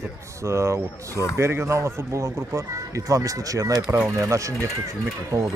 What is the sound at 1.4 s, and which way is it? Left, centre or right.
Speech, right.